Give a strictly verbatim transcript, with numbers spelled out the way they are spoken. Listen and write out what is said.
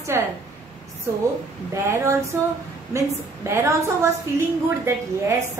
So bear also means bear also was feeling good that yes.